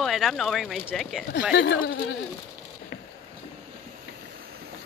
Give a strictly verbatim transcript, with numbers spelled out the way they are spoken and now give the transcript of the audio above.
And I'm not wearing my jacket, but it's okay.